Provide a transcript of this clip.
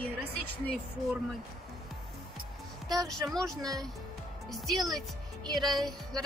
Различные формы. Также можно сделать и